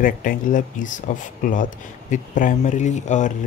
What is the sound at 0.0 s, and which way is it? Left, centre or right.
Speech, left.